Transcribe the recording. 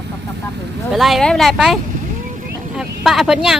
ไปไล่ไป ไปไล่ไป ปะเพิ่นย่าง